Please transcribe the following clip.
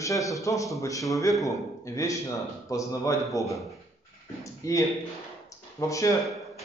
Заключается в том, чтобы человеку вечно познавать Бога. И вообще